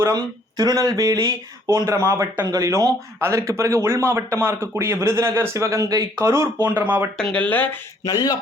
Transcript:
திருநெல்வேலி போன்ற மாவட்டங்களிலும், அதற்கு பிறகு உள் மாவட்டமாக இருக்கக்கூடிய விருதுநகர், சிவகங்கை, கரூர் போன்ற மாவட்டங்களில் நல்ல